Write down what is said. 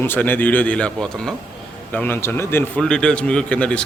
Rooms అనేది video తీయలేకపోతున్నాం, గమనించండి. దీని ఫుల్ డీటెయిల్స్ మీకు కింద.